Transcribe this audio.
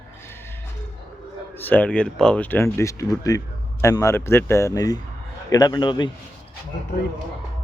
Side gear, power stand, distributor, MRF دے tyre نیں جی۔ کیہڑا پنڈ بابا جی؟